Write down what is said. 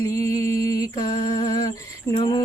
নমো।